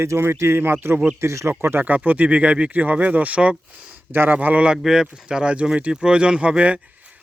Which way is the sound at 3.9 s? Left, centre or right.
Right.